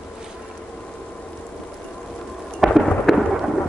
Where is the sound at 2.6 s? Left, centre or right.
Centre.